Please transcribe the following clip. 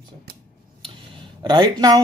Right now.